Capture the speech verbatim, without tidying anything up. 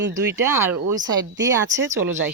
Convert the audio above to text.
দুইটা, আর ওই সাইড দিয়ে আছে, চলো যাই।